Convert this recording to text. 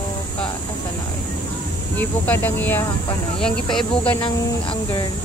Ka asa na oy. Gibukad ang iyahang kuno. Yang gipaibugan ang girl.